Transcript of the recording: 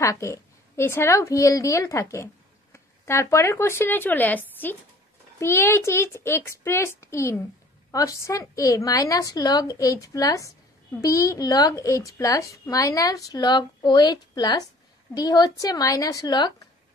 থাকে, এছাড়াও ভিএলডিএল থাকে। তারপরের কোশ্চেনে চলে আসছি। pH is expressed in option A minus log H plus, B log H plus, minus log OH plus, D হচ্ছে মাইনাস লগ।